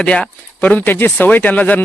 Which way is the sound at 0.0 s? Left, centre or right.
Centre.